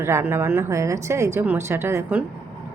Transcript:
রান্না বান্না হয়ে গেছে। এই যে মোচাটা দেখুন।